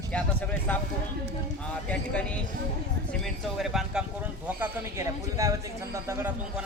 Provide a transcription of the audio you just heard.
ते आता सगळे साफ करून त्या ठिकाणी सिमेंटचं वगैरे बांधकाम करून धोका कमी केला. पूर्वी काय व्हायचं की समजा दगडातून कोणा